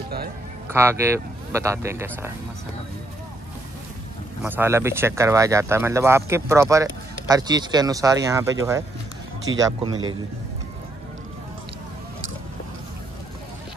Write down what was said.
खा के बताते हैं कैसा है। मसाला भी चेक करवाया जाता है, मतलब आपके प्रॉपर हर चीज़ के अनुसार यहाँ पे जो है चीज़ आपको मिलेगी।